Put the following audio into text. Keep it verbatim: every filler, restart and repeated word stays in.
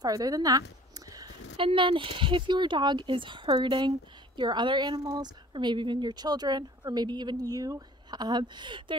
Farther than that. And then if your dog is hurting your other animals, or maybe even your children, or maybe even you, um,